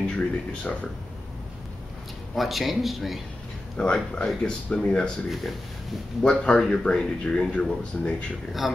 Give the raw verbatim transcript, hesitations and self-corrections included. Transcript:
Injury that you suffered? What changed me? Now, I, I guess, let me ask it again. What part of your brain did you injure? What was the nature of your Um,